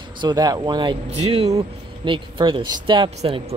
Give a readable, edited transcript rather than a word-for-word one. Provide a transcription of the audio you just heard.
so that when I do make further steps, then it